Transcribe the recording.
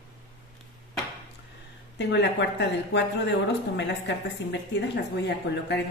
Tengo la cuarta del 4 de oros, tomé las cartas invertidas, las voy a colocar en